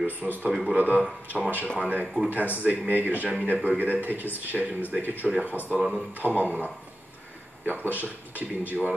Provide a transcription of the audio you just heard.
Görüyorsunuz. Tabi burada çamaşırhane, glutensiz ekmeğe gireceğim. Yine bölgede tekiz şehrimizdeki çölyak hastalarının tamamına yaklaşık 2000 civarında.